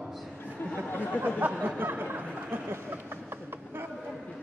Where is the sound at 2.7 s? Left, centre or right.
Right.